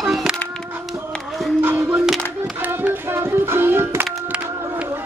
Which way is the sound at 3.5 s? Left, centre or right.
Right.